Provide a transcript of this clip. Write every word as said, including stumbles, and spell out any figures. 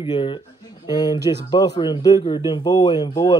And just buffer and bigger than Voa, and Voa.